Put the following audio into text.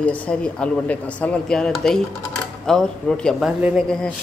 ये सारी आलू अंडे का सालन तैयार है, दही और रोटियां बाहर लेने गए हैं।